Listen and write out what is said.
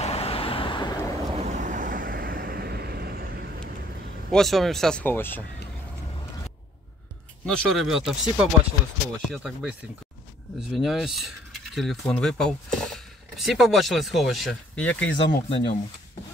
Ось вам і все сховище. Ну що, ребята, всі побачили сховище, я так быстренько. Звиняюсь, телефон випав. Всі побачили сховище і який замок на ньому.